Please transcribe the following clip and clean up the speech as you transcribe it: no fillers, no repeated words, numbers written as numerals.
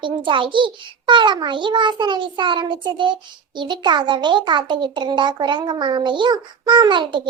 பிஞ்சாகி பழமாகி வாசனை வீச ஆரம்பிச்சது. இதுக்காகவே காத்துக்கிட்டு இருந்த குரங்கு மாமையும் மாமரத்துக்கு.